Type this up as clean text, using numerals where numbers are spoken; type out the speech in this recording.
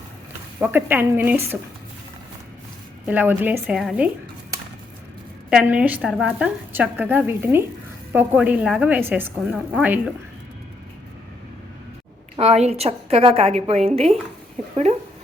ఒక 10 మినిట్స్ ఇలా వదిలేసేయాలి. 10 మినిట్స్ తర్వాత చక్కగా వీటిని పకోడీలాగా వేసేసుకుందాం ఆయిల్లో. ఆయిల్ చక్కగా కాగిపోయింది. ఇప్పుడు